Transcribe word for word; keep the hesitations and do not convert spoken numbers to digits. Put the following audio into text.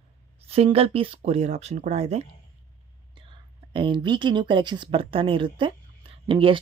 Single piece courier option ಕೂಡ ಇದೆ. And weekly new collections ಬರ್ತಾನೆ ಇರುತ್ತೆ ನಿಮಗೆ. ಎಷ್ಟು.